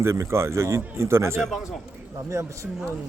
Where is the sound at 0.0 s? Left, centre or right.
Right.